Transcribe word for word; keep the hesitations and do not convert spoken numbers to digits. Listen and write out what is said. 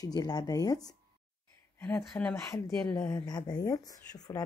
ديال العبايات. هنا دخلنا محل ديال العبايات، شوفوا.